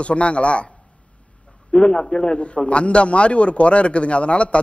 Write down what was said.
சொன்னாங்களா? இல்லைங்க, அப்படியெல்லாம் எதுவும் சொல்லலைங்க. அந்த மாதிரி ஒரு குறை இருக்குதுங்க. அதனால.